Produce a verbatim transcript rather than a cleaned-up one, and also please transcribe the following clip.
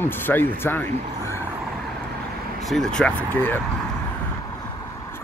To save the time. See the traffic here.